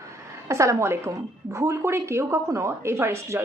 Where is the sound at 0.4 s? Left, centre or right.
Right.